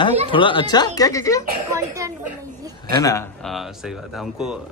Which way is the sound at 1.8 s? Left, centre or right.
Centre.